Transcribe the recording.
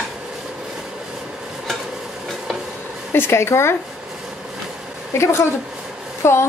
Eens kijken hoor. Ik heb een grote pan.